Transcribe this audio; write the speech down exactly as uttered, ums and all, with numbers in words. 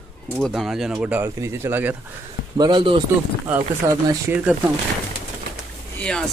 वो दाना जो है ना वो डाल के नीचे चला गया था। बहरहाल दोस्तों आपके साथ मैं शेयर करता हूँ यहाँ।